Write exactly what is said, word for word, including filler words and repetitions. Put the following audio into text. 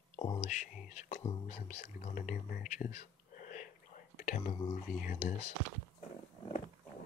All the shades are closed. I'm sitting on an air mattress. Every time I move, you hear this.